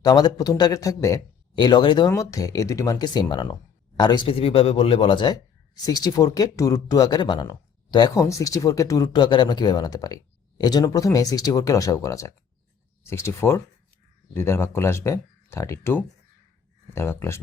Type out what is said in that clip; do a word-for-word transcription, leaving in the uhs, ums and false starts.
তো আমাদের প্রথম টার্গেট থাকবে এই লগারিদমের মধ্যে এই দুটি মানকে সেম বানানো। আরও স্পেসিফিকভাবে বললে বলা যায় সিক্সটি ফোরকে two root two আকারে বানানো। তো এখন সিক্সটি ফোরকে two root two আকারে আমরা কীভাবে বানাতে পারি? এর জন্য প্রথমে সিক্সটি ফোরকে লসাগু করা যাক। সিক্সটি ফোর দুই দ্বারা ভাগ করলে আসবে থার্টি টু, দ্বারা ভাগ করলে আসবে।